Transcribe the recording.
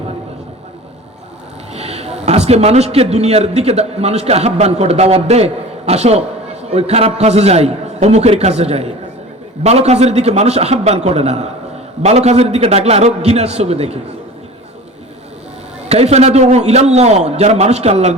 আজকে মানুষকে দুনিয়ার দিকে মানুষকে আহ্বান করে, দাওয়াত দে, আসো ওই খারাপ কাজে যাই, অমুকের কাছে যাই। ভালো কাজের দিকে মানুষ আহ্বান করে না, ভালো কাজের দিকে ডাকলে আরো ঘৃণার চোখে দেখে। কাইফা নাদউ ইলাল্লাহ, যারা মানুষকে আল্লাহর।